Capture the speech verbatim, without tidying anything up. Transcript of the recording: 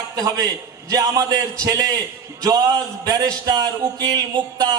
রাখতে হবে যে আমাদের ছেলে জজ, ব্যারিস্টার, উকিল, মুক্তার।